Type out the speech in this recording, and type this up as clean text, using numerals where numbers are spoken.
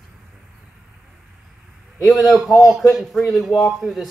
Even though Paul couldn't freely walk through the